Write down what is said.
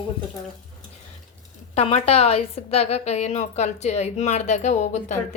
Tomato ಇಸಕ್ದಾಗ ಏನೋ ಕಲ್ಚಿ ಇದು ಮಾಡಿದಾಗ ಹೋಗುತ್ತಂತೆ.